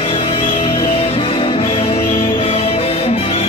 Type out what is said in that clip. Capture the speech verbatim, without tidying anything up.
(no speech)